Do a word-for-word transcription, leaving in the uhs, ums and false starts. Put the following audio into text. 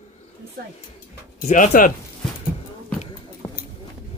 Inside. Is it outside?